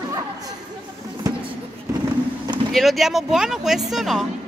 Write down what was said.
Glielo diamo buono questo o no?